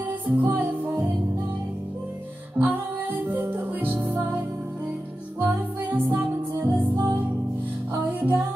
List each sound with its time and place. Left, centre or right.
0.4 s music: right
2.6 s music: right
5.4 s music: right
6.6 s music: right
8.0 s music: right